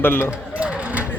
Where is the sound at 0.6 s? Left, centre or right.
Centre.